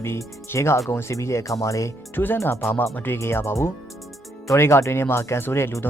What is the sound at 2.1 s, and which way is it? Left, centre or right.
Speech, left.